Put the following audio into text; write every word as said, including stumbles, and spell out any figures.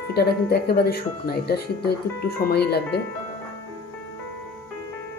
পিঠাটা কিন্তু একেবারে শুকনা, এটা সিদ্ধ হইতে একটু সময়ই লাগবে।